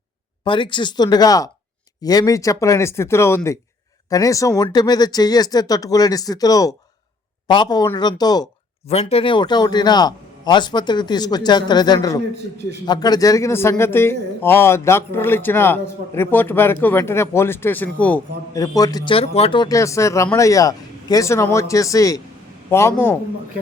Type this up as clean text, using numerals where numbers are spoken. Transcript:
పరీక్షిస్తుండగా ఏమీ చెప్పలేని స్థితిలో ఉంది. కనీసం ఒంటి మీద చెయ్యేస్తే తట్టుకోలేని స్థితిలో పాప ఉండడంతో వెంటనే హుటాహుటిన ఆసుపత్రికి తీసుకొచ్చారు తల్లిదండ్రులు. అక్కడ జరిగిన సంగతి ఆ డాక్టర్లు ఇచ్చిన రిపోర్ట్ మేరకు వెంటనే పోలీస్ స్టేషన్కు రిపోర్ట్ ఇచ్చారు. కోటవురట్ల ఎస్ఐ రమణయ్య కేసు నమోదు చేసి పాము.